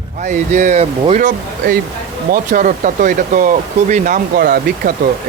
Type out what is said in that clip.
ভাই, এই যে ভৈরব এই মৎস্য আড়তটা তো এটা তো খুবই নাম করা, বিখ্যাত।